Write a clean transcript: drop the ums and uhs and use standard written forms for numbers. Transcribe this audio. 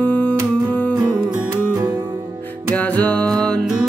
गाजलु।